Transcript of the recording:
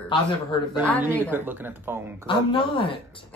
I've never heard of that. You need to quit looking at the phone. I'm not.